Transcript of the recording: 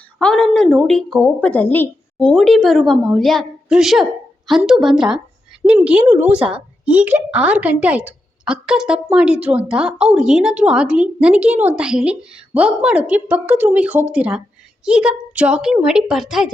ಅವನನ್ನು ನೋಡಿ ಕೋಪದಲ್ಲಿ ಓಡಿ ಬರುವ ಮೌಲ್ಯ, ಋಷಭ್ ಅಂತೂ ಬಂದ್ರ? ನಿಮ್ಗೇನು ಲೂಸಾ? ಈಗಲೇ 6 ಗಂಟೆ ಆಯಿತು. ಅಕ್ಕ ತಪ್ಪು ಮಾಡಿದ್ರು ಅಂತ ಅವ್ರು ಏನಾದರೂ ಆಗಲಿ ನನಗೇನು ಅಂತ ಹೇಳಿ ವರ್ಕ್ ಮಾಡೋಕ್ಕೆ ಪಕ್ಕದ ರೂಮಿಗೆ ಹೋಗ್ತೀರಾ? ಈಗ ಜಾಗಿಂಗ್ ಮಾಡಿ ಬರ್ತಾ ಇದ್ದೀರಾ.